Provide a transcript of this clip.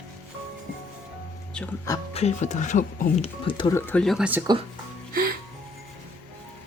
조금 앞을 보도록 돌려가지고.